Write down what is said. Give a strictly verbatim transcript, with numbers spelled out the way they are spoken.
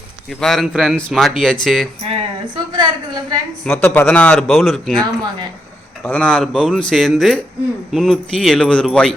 இங்க பாருங்க ஃப்ரெண்ட்ஸ், மாட்டியாச்சு. சூப்பரா இருக்குதுல்ல ஃப்ரெண்ட்ஸ்? மொத்தம் பதினாறு பவுல் இருக்குங்க. ஆமாங்க. பதினாறு பவுல் சேர்ந்து முந்நூற்றி எழுபது ரூபாய்.